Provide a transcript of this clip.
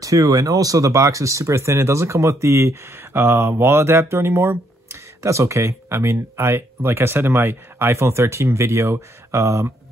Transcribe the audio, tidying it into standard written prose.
2. And also the box is super thin. It doesn't come with the wall adapter anymore. That's okay. I mean, like I said in my iPhone 13 video,